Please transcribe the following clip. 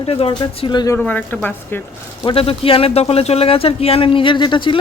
এটা দরকার ছিল যে ওর একটা বাস্কেট, ওটা তো কিয়ানের দখলে চলে গেছে, আর কিয়ানের নিজের যেটা ছিল।